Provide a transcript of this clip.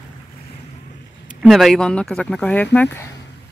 Nevei vannak ezeknek a helyeknek.